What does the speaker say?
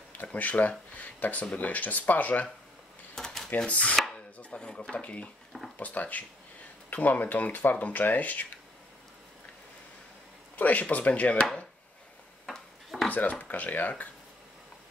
Tak myślę, tak sobie go jeszcze sparzę, więc zostawiam go w takiej postaci. Tu mamy tą twardą część, której się pozbędziemy. I zaraz pokażę jak.